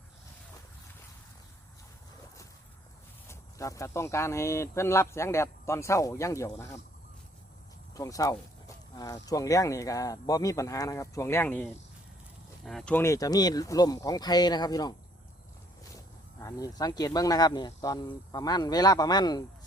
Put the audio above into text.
ครับก็ต้องการให้เพื่อนรับแสงแดดตอนเช้าอย่างเดียวนะครับ ช่วงเช้า ช่วงแรงนี่ก็บ่มีปัญหานะครับ ช่วงแรงนี่ ช่วงนี้จะมีลมของไผ่นะครับ พี่น้อง นี่สังเกตเบื้องนะครับนี่ตอนประมาณเวลาประมาณ